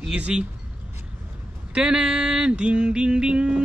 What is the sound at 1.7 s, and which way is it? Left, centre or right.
A man's voice, right.